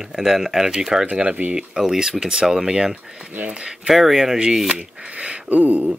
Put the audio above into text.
And then energy cards are going to be, at least we can sell them again. Yeah. Fairy energy. Ooh,